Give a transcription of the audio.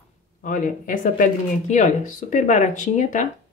Olha, essa pedrinha aqui, olha, super baratinha, tá?